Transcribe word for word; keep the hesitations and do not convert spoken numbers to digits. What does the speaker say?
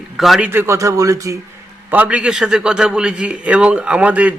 গাড়িতে কথা বলেছি, পাবলিকের সাথে কথা বলেছি এবং আমাদের।